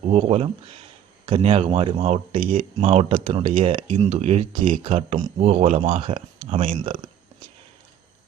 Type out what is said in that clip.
ஊர்வலம் கன்னியாகுமரி மாவட்டத்தினுடைய இந்து எழுச்சியை காட்டும் ஊர்வலமாக அமைந்தது.